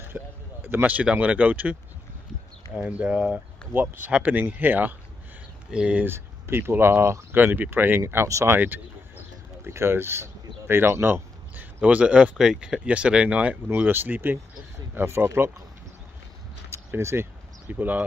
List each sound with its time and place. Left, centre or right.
0.0 s a sound: right
1.0 s speech: right
3.7 s speech: right
5.7 s speech: centre
6.0 s speech: right
7.3 s speech: right
9.7 s speech: right
11.8 s speech: right
13.7 s speech: right
15.0 s speech: right
16.7 s speech: right
17.6 s speech: right